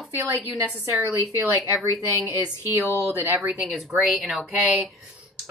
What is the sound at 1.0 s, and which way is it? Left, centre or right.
Speech, left.